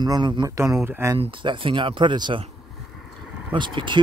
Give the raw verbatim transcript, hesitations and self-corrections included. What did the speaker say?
Ronald McDonald and that thing out of Predator. Most peculiar.